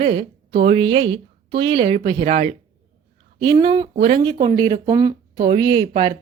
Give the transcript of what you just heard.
தோழியை துயில் எழுப்புகிறாள். இன்னும் உறங்கிக் கொண்டிருக்கும் தோழியை பார்த்து.